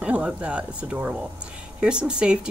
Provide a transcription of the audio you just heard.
I love that. It's adorable. Here's some safety